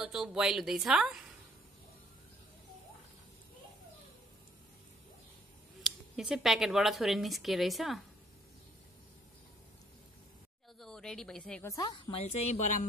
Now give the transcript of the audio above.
Chow chow boil हुँदैछ। यो चाहिँ प्याकेटबाट थोरै निस्किए रहेछ। चाउचाउ रेडी भइसकेको छ। मैले चाहिँ बराममा।